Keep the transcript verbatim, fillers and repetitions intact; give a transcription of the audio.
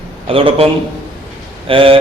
അതോടൊപ്പം. ഏഹ്,